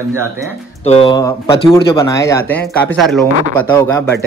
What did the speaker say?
बन जाते हैं। तो पथ्यूर जो बनाए जाते हैं काफ़ी सारे लोगों को तो पता होगा, बट।